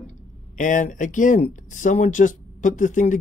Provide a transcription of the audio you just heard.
And again, someone just put the thing together.